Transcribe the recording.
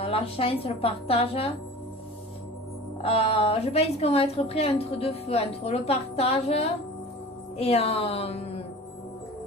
La chance, le partage. Je pense qu'on va être pris entre deux feux, entre le partage et